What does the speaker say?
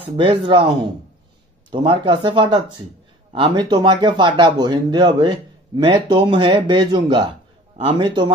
भेज रहा हूँ, তোমার কাছে পাঠাচ্ছি। আমি তোমাকে পাঠাবো, হিন্দি হবে मैं तुम्हें भेजूंगा। আমি।